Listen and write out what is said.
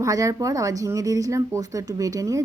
ভাজার পর আবার ঝিঙে দিয়ে দিয়েছিলাম, পোস্ত একটু বেটে নিয়ে।